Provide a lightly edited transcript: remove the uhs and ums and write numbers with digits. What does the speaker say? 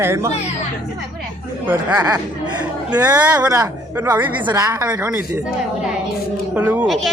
เห็นบ่ เปิด เนี่ยเปิดอ่ะเป็นว่าวิปริศนาเป็นของนี่ติ บ่รู้